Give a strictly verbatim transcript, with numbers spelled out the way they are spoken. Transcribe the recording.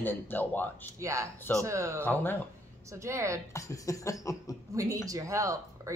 And then they'll watch. Yeah. So, so call them out. So Jared, we need your help. Or